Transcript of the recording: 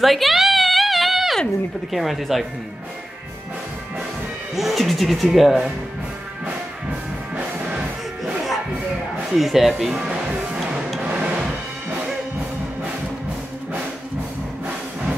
Like, yeah! And then you put the camera on, she's like, hmm. Chicka, chicka, chicka. She's a happy girl. She's happy.